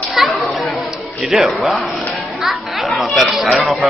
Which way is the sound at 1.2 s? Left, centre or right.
Centre.